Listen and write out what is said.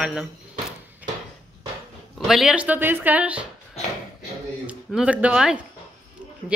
Валер, что ты скажешь? Ну так давай.